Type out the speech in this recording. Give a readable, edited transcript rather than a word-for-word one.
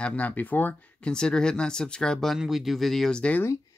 Have not before, consider hitting that subscribe button. We do videos daily.